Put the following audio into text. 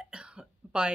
By